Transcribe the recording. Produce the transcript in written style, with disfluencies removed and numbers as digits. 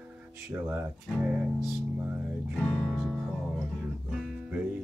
Shall I cast my dreams upon your love, babe?